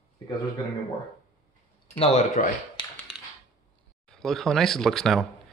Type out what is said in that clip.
Because there's gonna be more. Now let it dry. Look how nice it looks now.